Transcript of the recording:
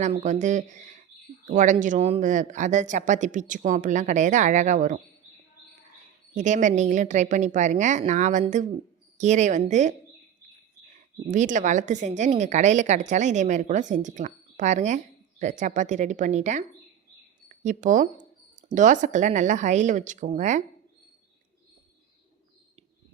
நமக்கு வந்து உடஞ்சிரும், அதாவது சப்பாத்தி பிச்சுக்கும் அப்படிலாம் கிடையாது, அழகாக வரும். இதேமாதிரி நீங்களும் ட்ரை பண்ணி பாருங்கள். நான் வந்து கீரை வந்து வீட்டில் வளர்த்து செஞ்சேன். நீங்கள் கடையில் கிடச்சாலும் இதேமாதிரி கூட செஞ்சுக்கலாம். பாருங்கள், சப்பாத்தி ரெடி பண்ணிட்டேன். இப்போது தோசைக்கல்லை நல்லா ஹையில் வச்சுக்கோங்க.